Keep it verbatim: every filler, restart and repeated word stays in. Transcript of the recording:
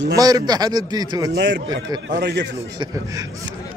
الله يربح، أنا ديتو. الله يربحك، راه فلوس.